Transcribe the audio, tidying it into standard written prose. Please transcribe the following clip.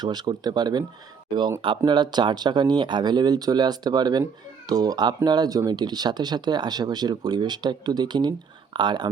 বসবাস করতে পারবেন এবং আপনারা চার চাকা নিয়ে অ্যাভেলেবেল চলে আসতে পারবেন। তো আপনারা জমিটির সাথে সাথে আশেপাশের পরিবেশটা একটু দেখে নিন। আর।